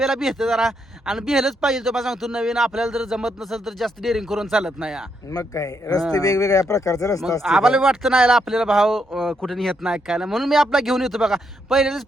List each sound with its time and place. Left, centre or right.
0.0 s a man's voice: centre
5.3 s speech: left
7.4 s a man's voice: centre
9.8 s a man's voice: centre